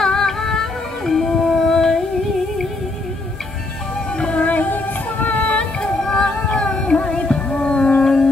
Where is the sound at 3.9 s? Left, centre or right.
Left.